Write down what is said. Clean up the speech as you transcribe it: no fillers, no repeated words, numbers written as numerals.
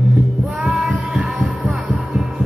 What I want.